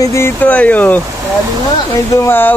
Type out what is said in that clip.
Dito ayo. May dumaw.